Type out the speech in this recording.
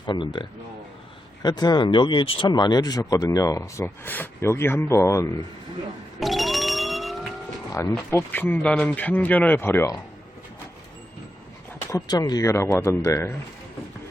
싶었는데 하여튼 여기 추천 많이 해주셨거든요. 그래서 여기 한번 안 뽑힌다는 편견을 버려 코코짱 기계라고 하던데.